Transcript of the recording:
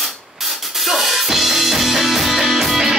Go!